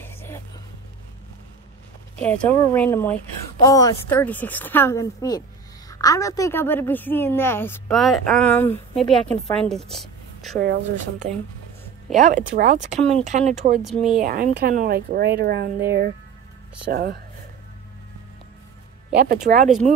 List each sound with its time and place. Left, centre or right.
0.0 s vehicle: centre
2.1 s a woman's voice: centre
10.6 s speech: right
12.1 s speech: centre
12.5 s speech: right
13.8 s speech: centre
14.2 s speech: right
19.1 s speech: right